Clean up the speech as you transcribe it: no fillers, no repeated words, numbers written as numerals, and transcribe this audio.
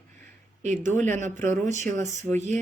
І доля напророчила своє.